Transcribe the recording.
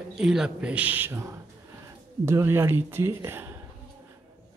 Et la pêche. Deux réalités.